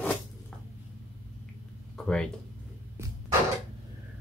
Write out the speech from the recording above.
Great.